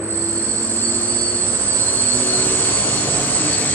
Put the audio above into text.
(no speech)